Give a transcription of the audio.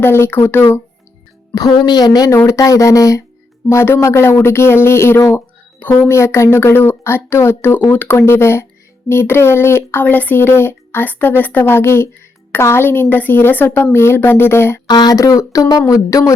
ದಲ್ಲಿ ಕೂತು ಭೂಮಿಯನ್ನೇ ನೋಡ್ತಾ ಇದ್ದಾನೆ. ಮದುಮಗಳ ಉಡುಗೆಯಲ್ಲಿ ಇರೋ ಭೂಮಿಯ ಕಣ್ಣುಗಳು ಹತ್ತು ಹತ್ತು ಊದ್ಕೊಂಡಿವೆ. ನಿದ್ರೆಯಲ್ಲಿ ಅವಳ ಸೀರೆ ಅಸ್ತವ್ಯಸ್ತವಾಗಿ ಕಾಲಿನಿಂದ ಸೀರೆ ಸ್ವಲ್ಪ ಮೇಲ್ ಬಂದಿದೆ. ಆದ್ರೂ ತುಂಬಾ ಮುದ್ದು.